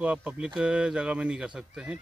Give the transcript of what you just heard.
तो आप पब्लिक जगह में नहीं कर सकते हैं।